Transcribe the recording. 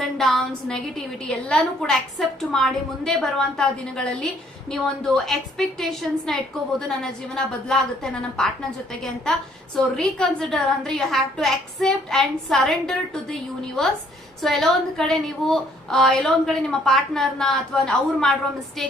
And downs, negativity ಎಲ್ಲಾನು ಕೂಡ accept ಮಾಡಿ ಮುಂದೆ ಬರುವಂತಹ ದಿನಗಳಲ್ಲಿ ನೀವೊಂದು ಎಕ್ಸ್ಪೆಕ್ಟೇಷನ್ಸ್ ನ ಇಟ್ಕೋಬಹುದು, ನನ್ನ ಜೀವನ ಬದಲಾಗುತ್ತೆ ನನ್ನ ಪಾರ್ಟ್ನರ್ ಜೊತೆಗೆ ಅಂತ. ಸೊ ರೀಕನ್ಸಿಡರ್ ಅಂದ್ರೆ you have to accept and surrender to the universe. So ಎಲ್ಲೋ ಒಂದ್ ಕಡೆ ನೀವು ಎಲ್ಲೋ ಒಂದ್ ಕಡೆ ನಿಮ್ಮ ಪಾರ್ಟ್ನರ್ನ ಅಥವಾ ಅವ್ರು ಮಾಡಿರೋ ಮಿಸ್ಟೇಕ್.